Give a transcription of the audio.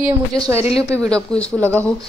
ये मुझे। So I really hope video आपको यूजफुल लगा हो।